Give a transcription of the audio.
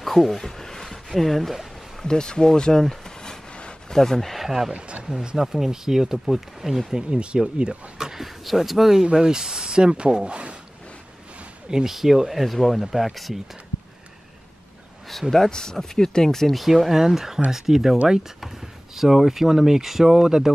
Cool. And this version doesn't have it. There's nothing in here to put anything in here either. So it's very, very simple in here as well in the back seat. So that's a few things in here. And lastly, the light. So if you want to make sure that the